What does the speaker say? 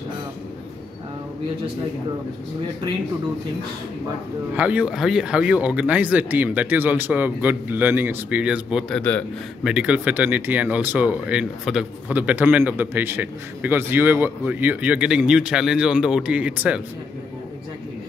We are just like we are trained to do things, but how you organize the team, that is also a good learning experience, both at the medical fraternity and also for the betterment of the patient, because you're getting new challenges on the OT itself. Yeah, exactly.